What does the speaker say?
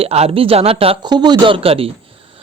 আরবি জানাটা খুবই দরকারি।